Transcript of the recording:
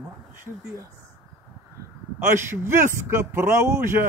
Mano širdies. Aš viską praūžęs.